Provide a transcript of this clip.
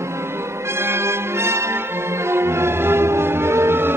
(no speech)